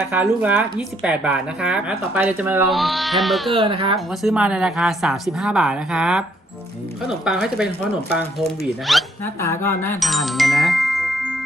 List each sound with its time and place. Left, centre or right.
0.1 s speech: centre
3.5 s speech: centre
3.9 s speech: centre
7.3 s speech: centre